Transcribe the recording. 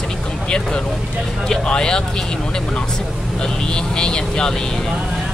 भी कंपेयर करूं कि आया कि इन्होंने मुनासिब लिए हैं या क्या लिए हैं।